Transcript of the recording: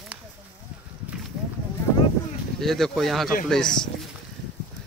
ये देखो यहाँ का प्लेस।